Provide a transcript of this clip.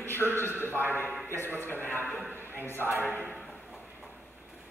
Church is divided, guess what's going to happen? Anxiety.